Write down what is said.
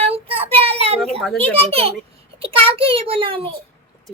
খাবে আর আমি খাবো, ঠিক আছে? কাউকে দেবো না আমি।